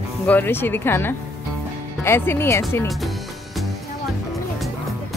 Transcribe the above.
गौरवी दिखाना, ऐसे नहीं ऐसे नहीं।